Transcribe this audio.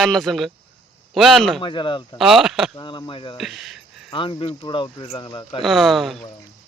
अण्णा संग? होय अण्णा? मजाला आलता. हा. चांगला मजाला आलता. अंग बिंग तुडावतोय चांगला. हा.